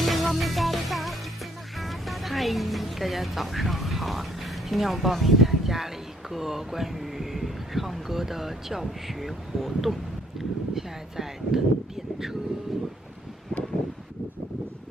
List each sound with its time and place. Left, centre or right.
0.0 s music: centre
8.8 s speech: centre
12.7 s speech: centre